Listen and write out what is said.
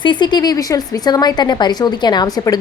CCTV visuals വിശദമായി തന്നെ പരിശോധിക്കാൻ ആവശ്യപ്പെടുന്നു.